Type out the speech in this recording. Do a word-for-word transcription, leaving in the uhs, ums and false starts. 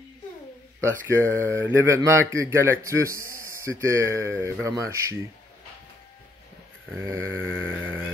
Parce que l'événement Galactus, c'était vraiment chier. Euh...